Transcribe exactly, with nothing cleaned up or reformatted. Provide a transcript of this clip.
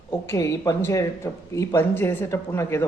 Okay, ఈ పని చేసేటప్పుడు ఈ పని చేసేటప్పుడు నాకు ఏదో.